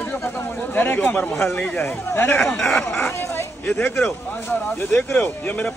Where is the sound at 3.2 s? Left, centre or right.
Left.